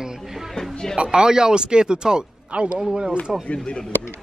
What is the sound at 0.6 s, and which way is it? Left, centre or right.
Music, left.